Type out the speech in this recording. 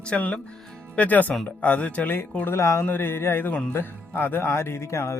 സെക്ഷനിലും വ്യത്യാസമുണ്ട്. അത് ചെളി കൂടുതലാകുന്ന ഒരു ഏരിയ ആയതുകൊണ്ട് അത് ആ രീതിക്കാണ്.